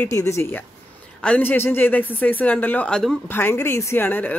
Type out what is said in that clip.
ചെയ്ത് ചെയ്യുക. അതിനുശേഷം ചെയ്ത എക്സസൈസ് കണ്ടല്ലോ, അതും ഭയങ്കര ഈസിയാണ്.